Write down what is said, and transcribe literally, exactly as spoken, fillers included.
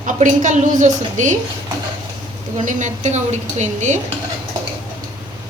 అప్పుడు ఇంకా లూజ్ వస్తుంది. ఇదిగోండి, మెత్తగా ఉడికిపోయింది.